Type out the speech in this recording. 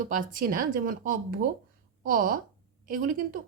পাচ্ছি না, যেমন অভ্য, অ, এগুলি কিন্তু।